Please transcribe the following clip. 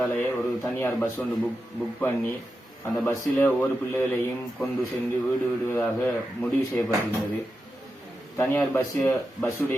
ஒரு தனியார் பஸ் ஒன்று புக் பண்ணி அந்த பஸ்ஸில் ஒவ்வொரு பிள்ளைகளையும் கொண்டு சென்று வீடு விடுவதாக முடிவு செய்யப்பட்டிருந்தது. தனியார் பஸ்ஸுடைய